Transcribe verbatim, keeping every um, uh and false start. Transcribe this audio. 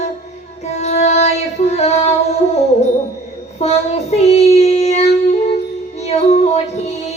กายเฝ้า ฟังเสียง โยธี